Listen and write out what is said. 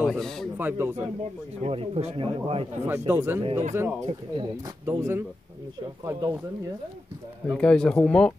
Five dozen. He pushed me out of the way. 5 dozen, dozen, dozen, 5 dozen, yeah. There goes a hallmark.